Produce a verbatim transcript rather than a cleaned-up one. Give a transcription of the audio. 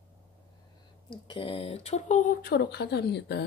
이렇게 초록초록하답니다.